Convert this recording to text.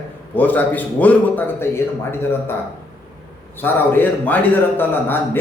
Post ಆಫೀಸ್ಗೆ ಹೋದ್ರೆ ಗೊತ್ತಾಗುತ್ತೆ ಏನು ಮಾಡಿದಾರಂತ. ಸರ್, ಅವ್ರು ಏನು ಮಾಡಿದಾರಂತಲ್ಲ, ನಾನು.